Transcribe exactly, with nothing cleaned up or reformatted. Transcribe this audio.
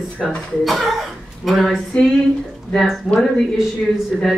Disgusted when I see that one of the issues that